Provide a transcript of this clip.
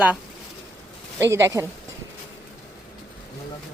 এই যে দেখেন।